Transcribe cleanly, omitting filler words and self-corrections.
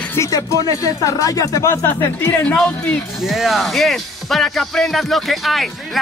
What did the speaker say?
Si te pones esta raya te vas a sentir en Auschwitz. Yeah. Bien, para que aprendas lo que hay.